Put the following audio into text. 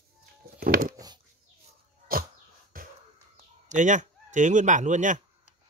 Đây nhá, chế nguyên bản luôn nhá.